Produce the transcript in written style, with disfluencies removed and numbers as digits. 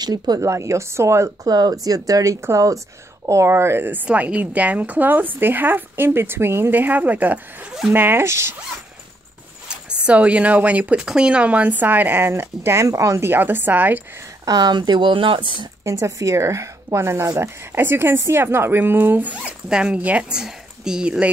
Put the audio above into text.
Put like your soiled clothes, your dirty clothes, or slightly damp clothes. They have in between, they have like a mesh, so you know when you put clean on one side and damp on the other side, they will not interfere one another. As you can see, I've not removed them yet, the